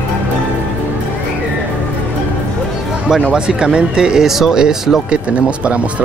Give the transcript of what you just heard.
Bueno, básicamente eso es lo que tenemos para mostrar.